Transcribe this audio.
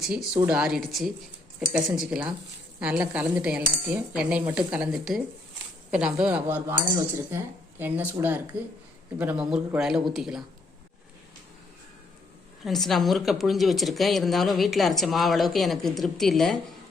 சூடு ஆறிடுச்சு. இப்போ பிசைஞ்சிக்கலாம். நல்லா கலந்துட்டேன் எல்லாத்தையும். எண்ணெய் மட்டும் கலந்துட்டு இப்போ நம்ம ஒரு வாணல் வச்சுருக்கேன். எண்ணெய் சூடாக இருக்குது. இப்போ நம்ம முறுக்கு குழாயில் ஊற்றிக்கலாம். ஃப்ரெண்ட்ஸ், நான் முறுக்கை புழிஞ்சு வச்சுருக்கேன். இருந்தாலும் வீட்டில் அரைச்ச மாவு அளவுக்கு எனக்கு திருப்தி இல்லை.